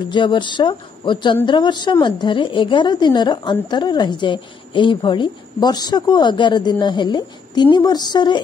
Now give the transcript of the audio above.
ସୂର୍ଯ୍ୟବର୍ଷ ଓ ଚନ୍ଦ୍ରବର୍ଷ ମଧ୍ୟରେ 11 ଦିନର ଅନ୍ତର ରହିଯାଏ। ଏହିଭଳି ବର୍ଷକୁ 11 ଦିନ ହେଲେ 3 ବର୍ଷରେ।